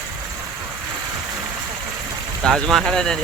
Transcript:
తాజ్మహల్. నేను.